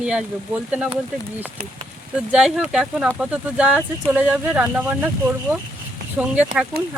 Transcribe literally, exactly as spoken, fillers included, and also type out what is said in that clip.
নিয়ে আসবে, বলতে না বলতে বৃষ্টি। তো যাই হোক, এখন আপাতত যা আছে চলে যাবে, রান্না বান্না করব, সঙ্গে থাকুন।